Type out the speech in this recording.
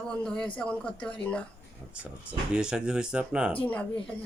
বন্ধ হয়েছে, এখন করতে পারি না। আচ্ছা আচ্ছা, বিয়ে শাদী হয়েছে আপনার? জি না, বিয়ে শাদী।